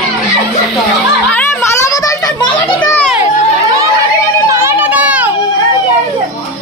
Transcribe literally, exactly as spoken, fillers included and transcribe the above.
আরে মালা বদলটা, মালাটা দে, মালাটা দাও।